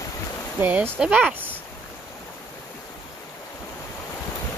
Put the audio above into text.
There's the bass.